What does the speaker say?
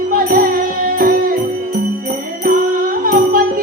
बले सेनापती.